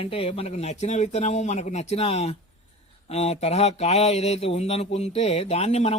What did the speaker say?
అంటే మనకు నచ్చిన విత్తనము, మనకు నచ్చిన తరహా కాయ ఏదైతే ఉందనుకుంటే దాన్ని మనం.